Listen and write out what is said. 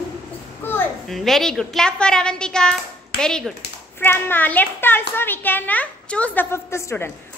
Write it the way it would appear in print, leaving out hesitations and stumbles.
School. Very good. Clap for Avantika. Very good. From left also we can choose the fifth student.